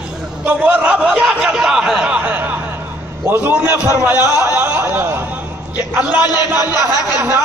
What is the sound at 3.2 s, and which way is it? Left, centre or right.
Speech, right.